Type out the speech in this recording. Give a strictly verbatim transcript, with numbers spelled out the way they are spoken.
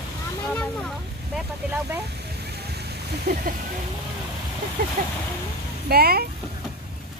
Mama na mo. Be, patilaw, be. Be?